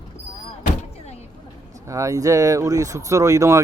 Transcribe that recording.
자, 이제 우리 숙소로 이동하기.